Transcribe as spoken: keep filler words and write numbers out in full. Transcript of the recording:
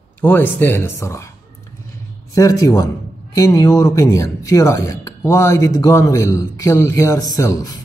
هو يستاهل الصراحة. thirty-one. In your opinion، في رأيك، why did Goneril kill herself؟